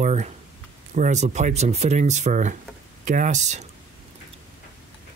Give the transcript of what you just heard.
Whereas the pipes and fittings for gas.